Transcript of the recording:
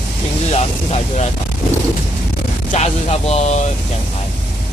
平日啊，4台车在跑，假日差不多2台。